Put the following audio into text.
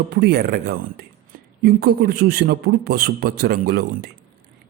అప్పుడు ఎర్రగా ఉంది, ఇంకొకడు చూసినప్పుడు పసుపచ్చ రంగులో ఉంది.